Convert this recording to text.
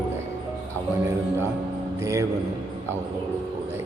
அவன் இருந்தான், தேவனும் அவரோடு கூட.